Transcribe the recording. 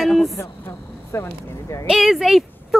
No. Someone's gonna do it. Is a